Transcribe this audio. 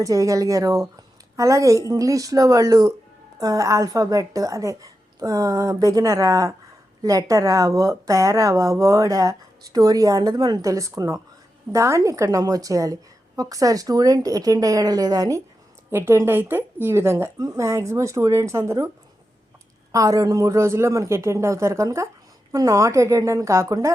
చేయగలిగారో, అలాగే ఇంగ్లీష్లో వాళ్ళు ఆల్ఫాబెట్ అదే బిగినరా, లెటరా, పేరావా, వర్డా, స్టోరీయా అన్నది మనం తెలుసుకున్నాం. దాన్ని ఇక్కడ నమోదు చేయాలి. ఒకసారి స్టూడెంట్ అటెండ్ అయ్యాడా లేదా అని, అటెండ్ అయితే ఈ విధంగా మ్యాక్సిమం స్టూడెంట్స్ అందరూ ఆ 2-3 రోజుల్లో మనకి అటెండ్ అవుతారు కనుక మనం not attend అని కాకుండా.